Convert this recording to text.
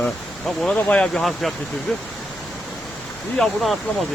Tabi orada bayağı bir hafriyat getirdi. İyi ya, buradan atılamaz.